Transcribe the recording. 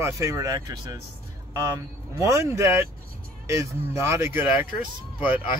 My favorite actresses. One that is not a good actress, but I